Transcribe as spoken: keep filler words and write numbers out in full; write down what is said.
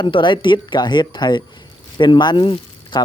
ตัวใดติดก็เฮ็ดให้เป็นหมันครับ